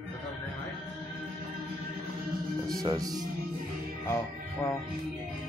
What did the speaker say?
It says. Oh, well.